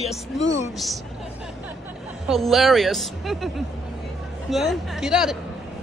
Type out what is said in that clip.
Moves. Hilarious. Well, get at it.